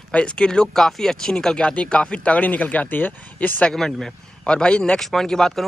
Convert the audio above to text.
भाई इसकी लुक काफ़ी अच्छी निकल के आती है, काफ़ी तगड़ी निकल के आती है इस सेगमेंट में। और भाई नेक्स्ट पॉइंट की बात करूँ।